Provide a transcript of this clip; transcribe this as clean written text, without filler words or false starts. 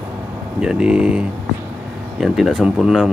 Jadi yang tidak sempurna.